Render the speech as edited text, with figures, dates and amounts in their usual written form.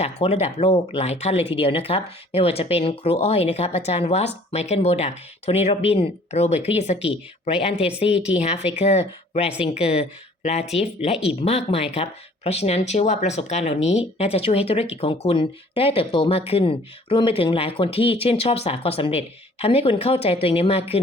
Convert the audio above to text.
จากโค้ชระดับโลกหลายท่านเลยทีเดียวนะครับ ไม่ว่าจะเป็นครูอ้อยนะครับ อาจารย์วัส ไมเคิลโบดัก โทนี่โรบิน โรเบิร์ตคิโยซากิ ไบรอันเทซี่ ทีฮาร์ฟเฟเกอร์ แบรซิงเกอร์ ลาจิฟ และอีกมากมายครับ เพราะฉะนั้นเชื่อว่าประสบการณ์เหล่านี้น่าจะช่วยให้ธุรกิจของคุณได้เติบโตมากขึ้น รวมไปถึงหลายคนที่ชื่นชอบศาสตร์ความสำเร็จทำให้คุณเข้าใจตัวเองได้มากขึ้น